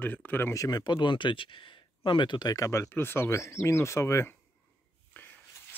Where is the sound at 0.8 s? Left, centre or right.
Left.